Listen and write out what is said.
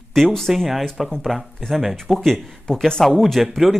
Ter os R$ 100 para comprar esse remédio. Por quê? Porque a saúde é prioridade.